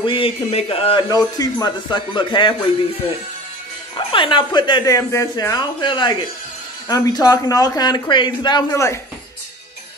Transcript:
Wig can make a no teeth mother sucker look halfway decent. I might not put that damn denture in. I don't feel like it. I'll be talking all kind of crazy. I don't feel like.